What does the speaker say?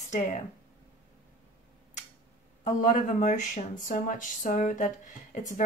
Stare. A lot of emotion, so much so that it's